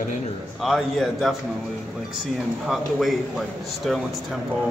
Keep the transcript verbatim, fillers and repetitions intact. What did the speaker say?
In or? Uh, yeah, definitely. Like seeing how the way like Sterling's tempo.